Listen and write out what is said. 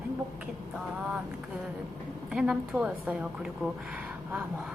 행복했던 그 해남 투어였어요. 그리고 뭐.